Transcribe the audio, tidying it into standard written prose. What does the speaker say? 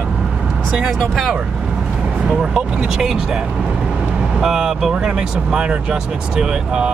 This thing has no power, but we're hoping to change that. But we're gonna make some minor adjustments to it.